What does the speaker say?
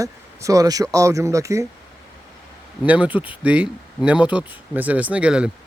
Sonra şu avcumdaki nematod değil, nematot meselesine gelelim.